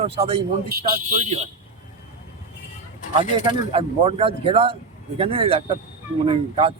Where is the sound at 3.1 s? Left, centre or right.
Centre.